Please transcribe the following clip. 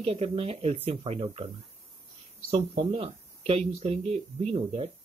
क्या करना है, LCM find out करना है। सो हम फॉर्मूला क्या यूज करेंगे, we know that.